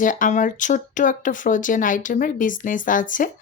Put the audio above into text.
যে আমার ছোট্ট একটা ফ্রোজেন আইটেমের বিজনেস আছে।